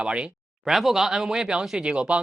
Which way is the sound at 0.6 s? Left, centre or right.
Centre.